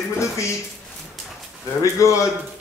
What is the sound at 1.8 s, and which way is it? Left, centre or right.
Speech, left.